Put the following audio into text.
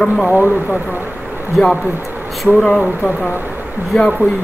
माहौल होता था या फिर शोर होता था या कोई।